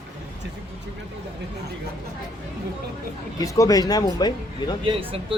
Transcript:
किसको भेजना है मुंबई, विनोद? ये संतोष.